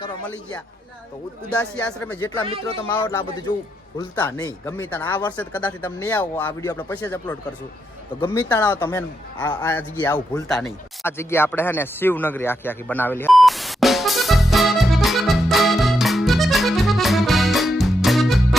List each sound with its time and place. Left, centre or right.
1.5 s speech: centre
8.2 s speech: centre
10.5 s a sound: centre